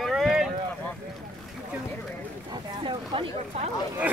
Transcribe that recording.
So funny, we're following.